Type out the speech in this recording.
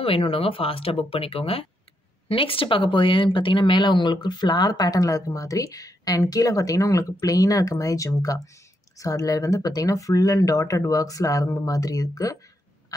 வேணுன்றவங்க ஃபாஸ்ட்டாக புக் பண்ணிக்கோங்க. நெக்ஸ்ட் பார்க்க போகிறது என்னன்னு பார்த்தீங்கன்னா மேலே உங்களுக்கு ஃப்ளார் பேட்டர்னில் இருக்க மாதிரி அண்ட் கீழே பார்த்தீங்கன்னா உங்களுக்கு பிளெயினாக இருக்க மாதிரி ஜும்கா. ஸோ அதில் வந்து பார்த்தீங்கன்னா full and dotted ஒர்க்ஸில் அரும்பு மாதிரி இருக்குது.